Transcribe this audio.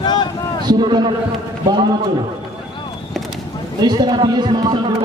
सूर्यकांत बालमाचो। इस तरह BS martial.